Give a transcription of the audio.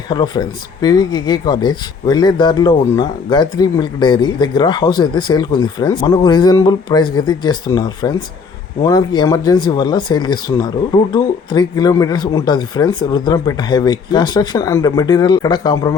Hello friends, PVKK college వెళ్లే దారిలో ఉన్న గాయత్రి మిల్క్ డైరీ దగ్గర హౌస్ అయితే సేల్కి ఉంది ఫ్రెండ్స్. మనకు రీజనబుల్ ప్రైస్ అయితే చేస్తున్నారు ఫ్రెండ్స్. ఓనర్కి ఎమర్జెన్సీ వల్ల సేల్ చేస్తున్నారు. 2 to 3 kilometers ఉంటుంది friends Rudrampet highway. Construction and material ఇక్కడ కాంప్రమైజ్.